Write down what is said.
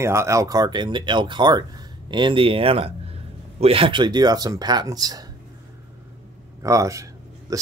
Elkhart, Indiana. We actually do have some patents. Gosh, the